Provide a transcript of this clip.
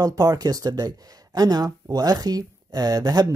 Park yesterday. أنا وأخي ذهبنا.